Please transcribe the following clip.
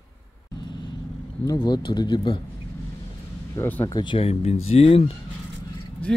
Ну вот, вроде бы. Сейчас накачаем бензин.